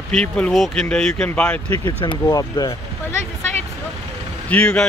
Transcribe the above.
People walk in there, you can buy tickets and go up there. But look, the side slope. Do you guys